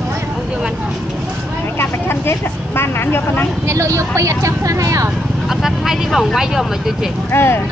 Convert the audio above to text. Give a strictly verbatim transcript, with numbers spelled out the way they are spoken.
អូយកមិន ហើយកាត់ប្រឆិនគេបានប៉ុន្មានយកប៉ុណ្ណឹង អ្នកលក់យកពីរអត់ចាប់ខ្លះហើយអ អត់កាត់ថ្លៃទេបងវាយយកមកទៅចេះ អឺ។